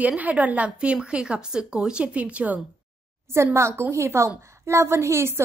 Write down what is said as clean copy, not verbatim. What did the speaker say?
Diễn hay đoàn làm phim khi gặp sự cố trên phim trường. Dân mạng cũng hy vọng La Vân Hy sớm.